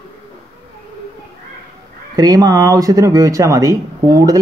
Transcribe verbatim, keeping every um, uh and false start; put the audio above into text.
Cream ആവശ്യത്തിന് ഉപയോഗിച്ചാൽ മതി, കൂടുതൽ.